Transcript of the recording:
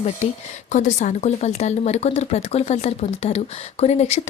బట్టి కొందరు సానుకూల ఫలితాలను, మరికొందరు ప్రతికూల ఫలితాలు పొందుతారు. కొన్ని నక్షత్ర